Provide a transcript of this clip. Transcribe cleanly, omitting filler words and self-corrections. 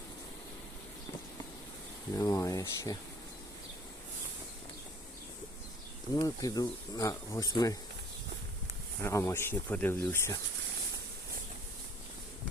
Немає ще. Ну і піду на восьмирамочні подивлюся.